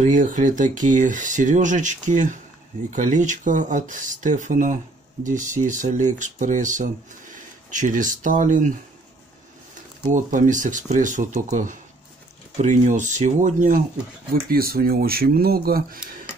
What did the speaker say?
Приехали такие сережечки и колечко от Стефана DC с Алиэкспресса через Сталин. Вот по Мисс Экспрессу только принес сегодня. Выписывания очень много.